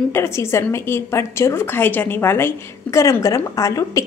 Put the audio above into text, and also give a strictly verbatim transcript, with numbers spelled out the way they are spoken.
Winter season में एक बार ज़रूर खाए जाने वाला गरम गरम आलू टिक्की।